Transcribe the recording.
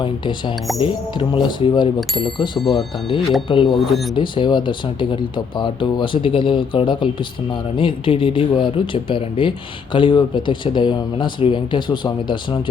వెంకటేశాయ అండి. తిరుమల శ్రీవారి భక్తులకు శుభవార్త అండి. ఏప్రిల్ 1 నుండి సేవా దర్శన టికెట్లతో పాటు వసతి గదులు కూడా కల్పిస్తున్నారని టీటీడీ వారు చెప్పారండి. కలియుగ ప్రత్యక్ష దైవమైన శ్రీ వెంకటేశ్వర స్వామి దర్శనం.